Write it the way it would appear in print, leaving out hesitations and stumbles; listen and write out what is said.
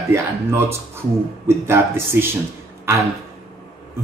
They are not cool with that decision. And